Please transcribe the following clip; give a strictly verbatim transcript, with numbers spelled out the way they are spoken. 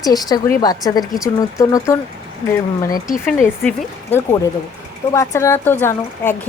চেষ্টা করি বাচ্চাদের কিছু নিত্য নতুন মানে টিফিন রেসিপি করে দেবো। তো বাচ্চারা তো জানো এক।